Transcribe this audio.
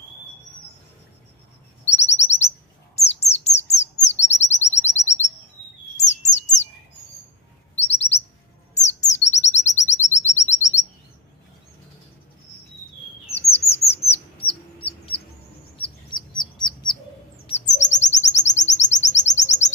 (no speech)